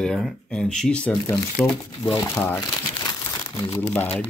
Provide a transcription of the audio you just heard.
There, and she sent them so well packed in these little bags.